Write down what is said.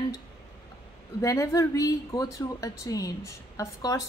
And whenever we go through a change, of course